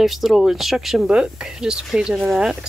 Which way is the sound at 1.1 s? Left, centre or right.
Centre.